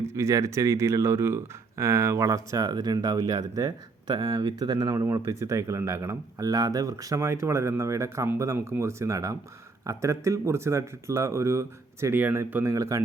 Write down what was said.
വിചാരിച്ച രീതിയിലുള്ള ഒരു വളർച്ച അതിനുണ്ടാവില്ല. അതിന്റെ വിത്ത് തന്നെ നമ്മൾ മുളപ്പിച്ച് തൈകളുണ്ടാക്കണം. അല്ലാതെ വൃക്ഷമായിട്ട് വളരുന്നവയുടെ കമ്പ് നമുക്ക് മുറിച്ച് നടാം. അത്തരത്തിൽ മുറിച്ച് നട്ടിട്ടുള്ള ഒരു ചെടിയാണ് ഇപ്പോൾ നിങ്ങൾ.